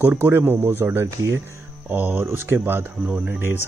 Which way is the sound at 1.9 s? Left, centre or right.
Right.